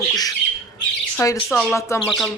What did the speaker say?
Kuş. Hayırlısı Allah'tan bakalım.